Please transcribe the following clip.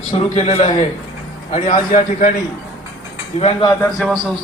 सुरू केलेलं आहे आणि आज या ठिकाणी दिव्यांग आधार सेवा संस्था.